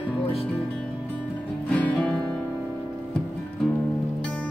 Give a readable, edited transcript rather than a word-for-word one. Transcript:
Głośniej.